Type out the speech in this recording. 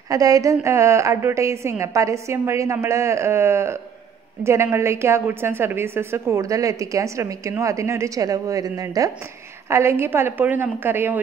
അതായത് അഡ്വർടൈസിങ്, പരസ്യം വഴി നമ്മൾ ജനങ്ങളിലേക്ക് ആ goods and services കൂടുതൽ എത്തിക്കാൻ ശ്രമിക്കുന്നു, അതിനൊരു ചിലവ് വരുന്നുണ്ട്. അല്ലെങ്കിൽ പലപ്പോഴും നമുക്കറിയാം.